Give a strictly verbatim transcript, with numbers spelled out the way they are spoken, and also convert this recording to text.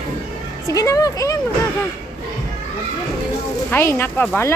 Sige na, Mak. Ayan, magkaka. Ay, nako, bahala.